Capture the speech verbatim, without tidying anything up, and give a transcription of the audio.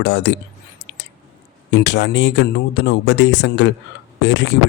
கூடாது. இன்று அநேக நூதன உபதேசங்கள் பெருகி.